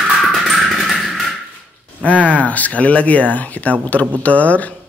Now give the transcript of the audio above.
Nah, sekali lagi ya, kita putar-putar.